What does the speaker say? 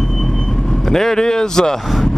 And there it is.